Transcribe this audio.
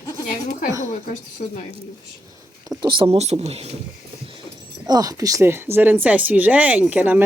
Ні, він махає головою, каже, ти все одно його любиш. Та то само собою. О, пішли. Зеренце свіженьке на.